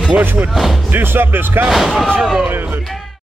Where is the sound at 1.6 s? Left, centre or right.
Centre.